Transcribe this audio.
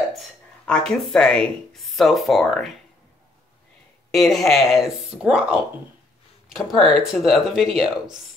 I can say so far, it has grown compared to the other videos.